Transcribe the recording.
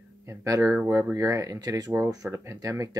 and better wherever you're at in today's world for the pandemic.